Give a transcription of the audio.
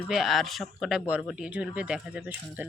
আর সব কটাই বরবটি ঝুলবে, দেখা যাবে সুন্দর।